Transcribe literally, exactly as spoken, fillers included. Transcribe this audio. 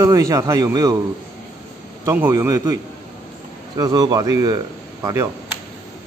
确认一下它有没有端口有没有对，这个时候把这个拔掉。